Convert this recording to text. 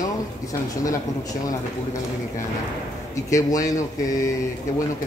Y sanción de la corrupción en la República Dominicana. Y qué bueno que